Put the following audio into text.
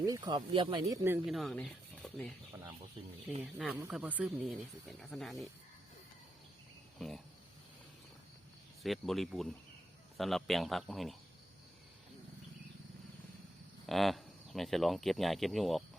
มีขอบเดียมไว้นิดนึงพี่น้องเนี่ยนี่ น้ำบ่ซึม นี่น้ำมันค่อยบ่ซึมนี่นี่สิเป็นลักษณะนี้ นี่เสร็จบริบูรณ์สำหรับแปลงผักนี่ แม่ฉลองเก็บหญ้าเก็บยุงออก